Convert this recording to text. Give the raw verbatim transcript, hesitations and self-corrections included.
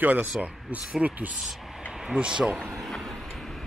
Aqui, olha só, os frutos no chão.